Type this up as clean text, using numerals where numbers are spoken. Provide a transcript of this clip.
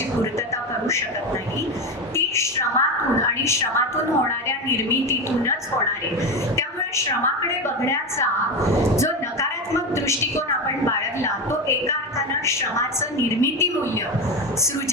पूर्तता करू शकत नाही. ती श्रमातून आणि श्रमातून होणाऱ्या निर्मितीतूनच होणार आहे. त्यामुळे श्रमाकडे बघण्याचा जो नकारात्मक दृष्टिकोन आपण बाळगला, तो एका अर्थानं श्रमाचं निर्मिती मूल्य, सृजन.